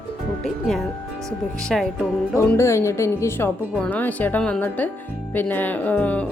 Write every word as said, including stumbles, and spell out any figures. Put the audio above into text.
കൂട്ടി ഞാൻ സുഭിക്ഷമായിട്ട് ഉണ്ട്. ഉണ്ട് കഴിഞ്ഞിട്ട് എനിക്ക് ഷോപ്പിൽ പോകണം. ചേട്ടൻ വന്നിട്ട് പിന്നെ.